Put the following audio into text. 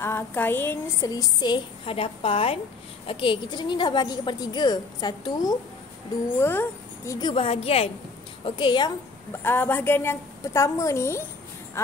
Kain selisih hadapan. Okey, kita ni dah bagi kepada tiga. Satu, dua, tiga bahagian. Okey, yang bahagian yang pertama ni,